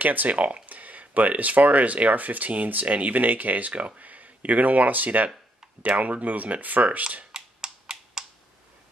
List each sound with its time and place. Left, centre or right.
0.0 s speech: right
7.3 s computer keyboard: centre